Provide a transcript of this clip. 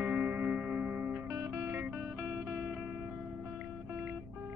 (no speech)